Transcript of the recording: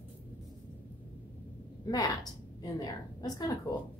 mat in there. That's kind of cool.